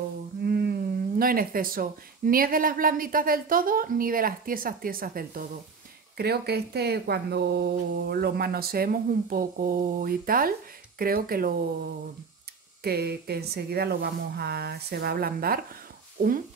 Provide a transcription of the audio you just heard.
No en exceso. Ni es de las blanditas del todo, ni de las tiesas tiesas del todo. Creo que este, cuando lo manoseemos un poco y tal, creo que enseguida se va a ablandar un